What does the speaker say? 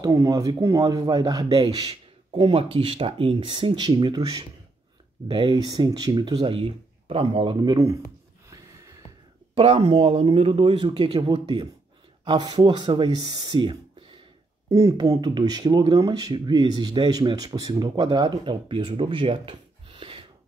Então, 9 com 9 vai dar 10. Como aqui está em centímetros, 10 centímetros aí para a mola número 1. Para a mola número 2, o que que eu vou ter? A força vai ser 1,2 kg vezes 10 metros por segundo ao quadrado, é o peso do objeto.